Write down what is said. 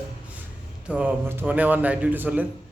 তো বর্তমানে আমার নাইট ডিউটি চলে।